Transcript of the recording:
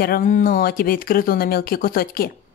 Все равно тебя изгрызу на мелкие кусочки.